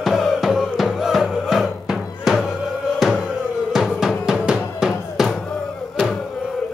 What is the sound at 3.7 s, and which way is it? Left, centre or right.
Music, centre.